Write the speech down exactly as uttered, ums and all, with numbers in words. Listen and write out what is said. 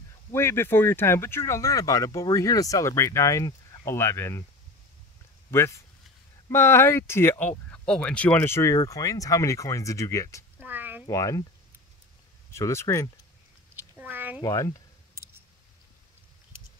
Way before your time, but you're gonna learn about it. But we're here to celebrate nine eleven with my Tia. Oh, oh, and she wanted to show you her coins. How many coins did you get? One. One. Show the screen. One. One.